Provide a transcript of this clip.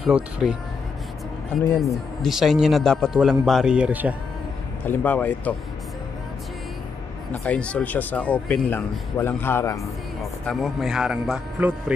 Float free. Ano yan eh? Design niya na dapat walang barrier siya. Halimbawa ito. Naka-install siya sa open lang, walang harang. O, kita mo, may harang ba? Float free.